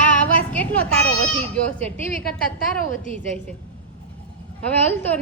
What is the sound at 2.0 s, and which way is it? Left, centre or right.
Speech, left.